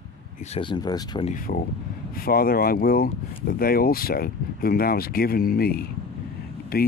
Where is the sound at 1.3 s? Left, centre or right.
Left.